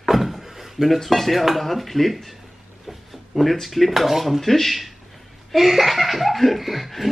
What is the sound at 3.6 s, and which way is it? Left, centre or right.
Speech, centre.